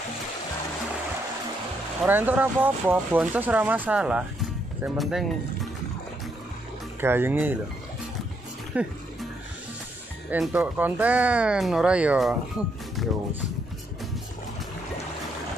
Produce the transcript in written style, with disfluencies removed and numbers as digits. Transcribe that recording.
Ora entuk ora apa-apa, boncos ora masalah. Yang penting gayengi lho. Entuk konten ora ya. Ya wis.